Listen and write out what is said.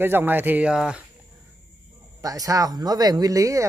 Cái dòng này thì tại sao, nói về nguyên lý.